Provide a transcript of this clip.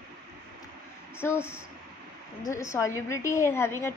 So the solubility is having a